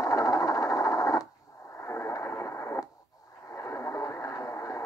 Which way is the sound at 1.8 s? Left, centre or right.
Left.